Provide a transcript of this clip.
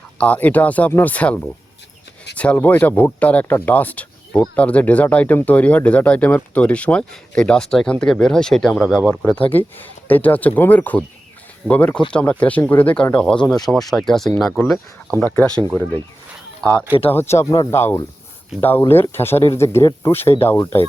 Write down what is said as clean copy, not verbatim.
আর এটা আছে আপনার স্যালভো। স্যালভো এটা ভুট্টার একটা ডাস্ট, ভুট্টার যে ডেজার্ট আইটেম তৈরি হয়, ডেজার্ট আইটেমের তৈরির সময় এই ডাস্টটা এখান থেকে বের হয়, সেটা আমরা ব্যবহার করে থাকি। এটা হচ্ছে গমের খুদ। গমের খুদটা আমরা ক্র্যাশিং করে দিই, কারণ এটা হজমের সমস্যা হয়, ক্র্যাশিং না করলে আমরা ক্র্যাশিং করে দিই। আর এটা হচ্ছে আপনার ডাউল, ডাউলের খেসারির যে গ্রেড 2 সেই ডাউলটা।